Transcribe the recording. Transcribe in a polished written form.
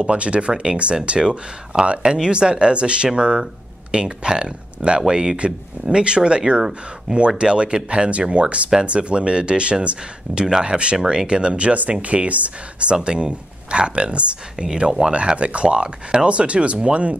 Bunch of different inks into, and use that as a shimmer ink pen. That way you could make sure that your more delicate pens, your more expensive limited editions, do not have shimmer ink in them, just in case something happens and you don't want to have it clog. And also too is one